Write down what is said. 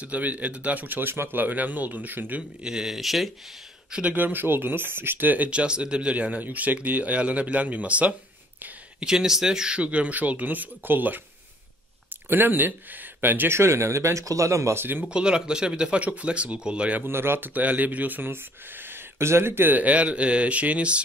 Tabii evde daha çok çalışmakla önemli olduğunu düşündüğüm şey, şurada görmüş olduğunuz işte adjust edebilir, yani yüksekliği ayarlanabilen bir masa. İkincisi de şu görmüş olduğunuz kollar. Önemli. Bence şöyle önemli. Bence kollardan bahsedeyim. Bu kollar arkadaşlar, bir defa çok flexible kollar. Yani bunları rahatlıkla ayarlayabiliyorsunuz. Özellikle eğer şeyiniz